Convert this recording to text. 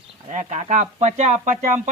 અરે કાકા, 50 50.